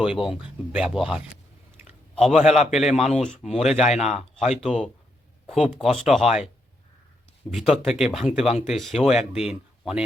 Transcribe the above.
এবং ব্যবহার। অবহেলা পেলে মানুষ মরে যায় না, হয়তো খুব কষ্ট হয়, ভিতর থেকে ভাঙতে ভাঙতে সেও একদিন অনেক।